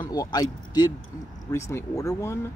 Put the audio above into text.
Well, I did recently order one.